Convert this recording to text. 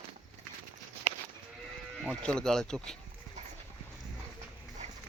આંચળ ગાળે ચોખ્ખી.